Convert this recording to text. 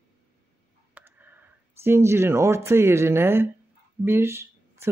Zincirin orta yerine bir